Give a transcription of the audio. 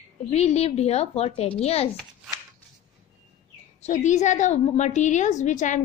We lived here for 10 years. So these are the materials which I am